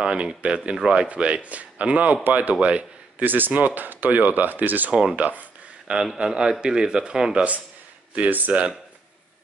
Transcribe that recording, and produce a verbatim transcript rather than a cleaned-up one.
Timing belt in right way. And now, by the way, this is not Toyota, this is Honda. And, and I believe that Honda's this uh,